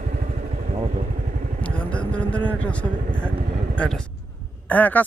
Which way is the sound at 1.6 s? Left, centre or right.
Centre.